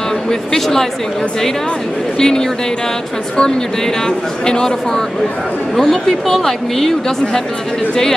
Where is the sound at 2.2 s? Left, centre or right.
Centre.